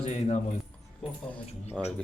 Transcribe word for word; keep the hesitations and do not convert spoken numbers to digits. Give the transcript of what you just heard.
제이나 뭐 후쿠오카가 좀 아, 이게.